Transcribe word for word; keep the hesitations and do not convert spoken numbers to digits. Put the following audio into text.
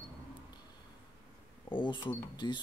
Also this.